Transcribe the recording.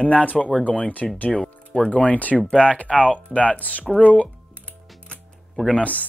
And that's what we're going to do. We're going to back out that screw. We're gonna